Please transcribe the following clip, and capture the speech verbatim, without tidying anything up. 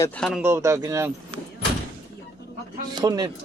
타는 거보다 그냥 손님.